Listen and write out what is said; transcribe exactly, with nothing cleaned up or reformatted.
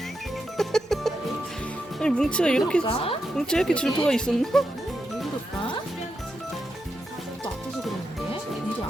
아니 뭉치가 이렇게 그럴까? 뭉치가 이렇게 질투가 있었나? 왜 그럴까? 또 아파서 그러는데? 이제.